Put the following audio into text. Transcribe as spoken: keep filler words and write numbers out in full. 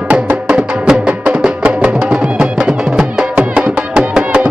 (no speech)